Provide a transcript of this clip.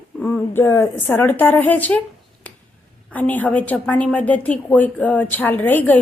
સરળતા રહે છે. અને હવે ચપ્પાની મદદથી કોઈ છાલ રહી ગઈ.